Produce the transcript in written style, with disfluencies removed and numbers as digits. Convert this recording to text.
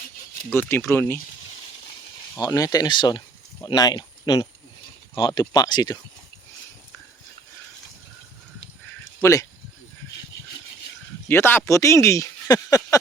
Gunting pruning. Hok ni tek ni son. Hok naik tu. Nu, nu. Hok tu pak situ. Buleh. Dio tak apo tinggi.